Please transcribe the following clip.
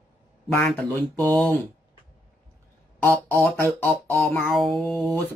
បានតលុញពងអបអទៅអបអមក។